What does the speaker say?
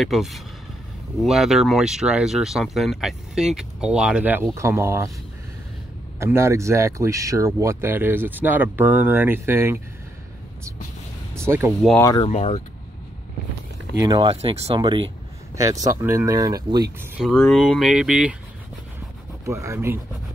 Type of leather moisturizer or something. I think a lot of that will come off. I'm not exactly sure what that is. It's not a burn or anything. It's like a watermark. You know, I think somebody had something in there and it leaked through maybe. But I mean,